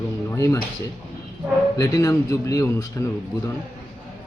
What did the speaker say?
এবং 9 মার্চে platinum jubilee অনুষ্ঠানের উদ্বোধন।